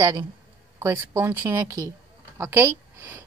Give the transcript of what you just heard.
Com esse pontinho aqui, ok?